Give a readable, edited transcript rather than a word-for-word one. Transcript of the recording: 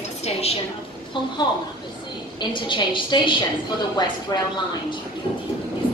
Station, Hung Hom. Interchange station for the West Rail Line.